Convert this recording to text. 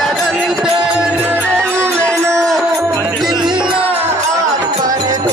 ನಡೆಯುವೆನು ನಿನ್ನ.